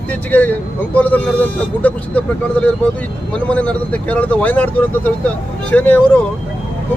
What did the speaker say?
ಇತ್ತೀಚೆಗೆ ಅಂಕೋಲದಲ್ಲಿ ನಡೆದಂಥ ಗುಡ್ಡ ಕುಸಿತ ಪ್ರಕರಣದಲ್ಲಿ ಇರ್ಬೋದು, ಮೊನ್ನೆ ಮೊನ್ನೆ ನಡೆದಂಥ ಕೇರಳದ ವಯನಾಡು ದುರಂತ ಸಹಿತ ಸೇನೆಯವರು.